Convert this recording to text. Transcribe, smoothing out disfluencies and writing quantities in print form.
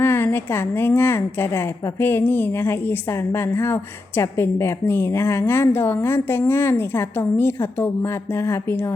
มาในการในงานก็ได้ประเพณีนะคะ อีสานบ้านเฮาจะเป็นแบบนี้นะคะ งานดองงานแต่งงานนี่ค่ะ ต้องมีข้าวต้มมัดนะคะ พี่น้อง